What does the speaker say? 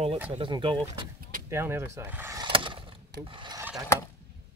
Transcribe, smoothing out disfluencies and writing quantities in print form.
Roll it so it doesn't go down the other side. Oop, back up.